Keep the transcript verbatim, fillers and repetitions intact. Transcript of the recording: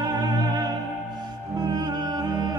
(no speech)